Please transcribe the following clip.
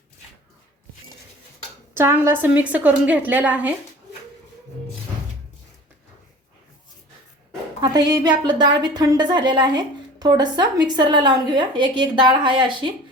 चांगलं असं मिक्स करून घेतलेलं आहे. आता हे बी आपलं डाळ बी थंड झालेलं आहे. थोडंसं मिक्सरला लावून घेऊया. एक एक डाळ आहे अशी.